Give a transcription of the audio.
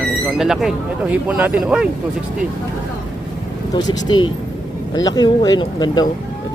So, ang lalaki. Ito, hipon natin. Uy, 260. 260. Ang laki oh, ayun, oh, ganda oh.